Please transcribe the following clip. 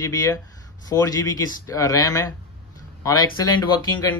GB है, 4 GB की RAM है और एक्सेलेंट वर्किंग।